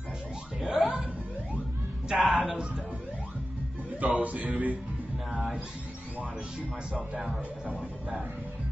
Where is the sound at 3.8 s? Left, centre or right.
Right.